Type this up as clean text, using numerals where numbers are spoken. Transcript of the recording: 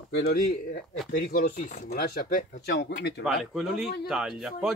Quello lì è pericolosissimo, lascia facciamo, mettilo là. Vale, quello lì taglia. Poi.